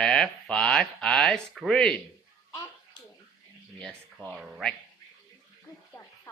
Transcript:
Have five ice cream. Ice cream. Yes, correct. Good job.